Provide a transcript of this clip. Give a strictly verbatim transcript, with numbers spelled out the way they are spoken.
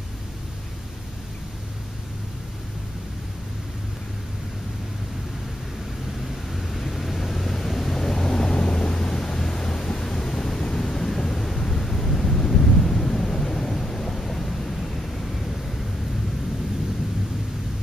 (no speech)